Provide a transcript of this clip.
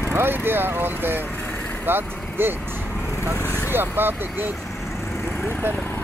Right there on that gate, you can see above the gate is written.